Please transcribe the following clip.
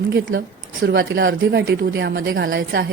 घेतलं. सुरुवातीला अर्धी वाटी दूध यामध्ये घालायचं आहे.